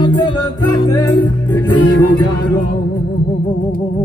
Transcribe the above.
Över vatten med kniv och garosch.